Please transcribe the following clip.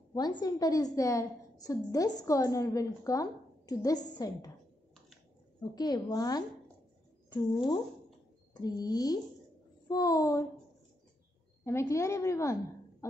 One center is there. So this corner will come to this center. Okay, 1, 2, 3, 4. Am I clear, everyone?